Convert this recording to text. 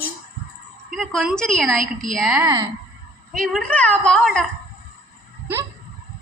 என்ன கொஞ்சிறியா நாய்க்குட்டிய? ஏய் விடுறா, பாவண்டா. ம்.